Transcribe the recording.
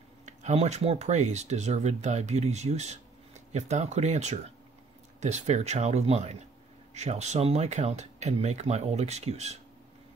How much more praise deserved thy beauty's use? If thou could answer, this fair child of mine Shall sum my count and make my old excuse.